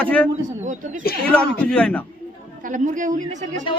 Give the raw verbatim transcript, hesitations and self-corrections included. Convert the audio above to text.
আছে, এগুলো আমি কিছু জানি না। তাহলে মুরগি।